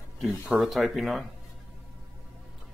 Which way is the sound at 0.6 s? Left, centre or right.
Centre.